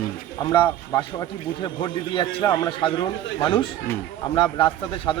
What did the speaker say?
আমরা বাসুয়াহাটি বুথে ভোট দিতে যাচ্ছিলাম। আমরা সাধারণ মানুষ, আমরা রাস্তাতে সাধারণ।